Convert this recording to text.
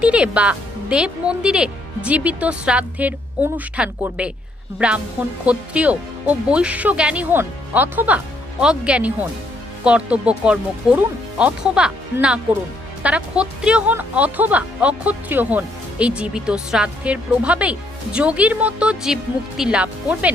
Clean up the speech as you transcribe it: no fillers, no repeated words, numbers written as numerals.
মন্দিরে বা দেব মন্দিরে জীবিত শ্রাদ্ধের অনুষ্ঠান করবে। ব্রাহ্মণ, ক্ষত্রিয় ও বৈশ্য জ্ঞানী হন অথবা অজ্ঞানী হন, কর্তব্য কর্ম করুন অথবা না করুন, তারা ক্ষত্রিয় হন অথবা অক্ষত্রিয় হন, এই জীবিত শ্রাদ্ধের প্রভাবেই যোগীর মতো জীব মুক্তি লাভ করবেন।